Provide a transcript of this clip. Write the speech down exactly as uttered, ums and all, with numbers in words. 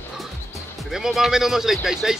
Tenemos más o menos unos treinta y seis.